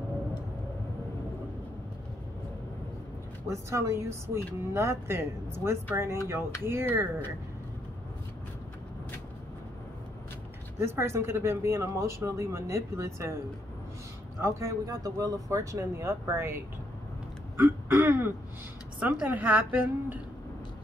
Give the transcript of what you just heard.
Was telling you sweet nothings, whispering in your ear. This person could have been being emotionally manipulative. Okay, we got the Wheel of Fortune in the upright. Something happened.